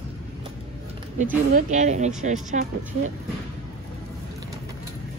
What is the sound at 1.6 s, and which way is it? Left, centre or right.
Speech, right.